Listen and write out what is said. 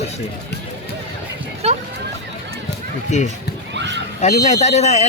Okey. Alumni tak ada tak?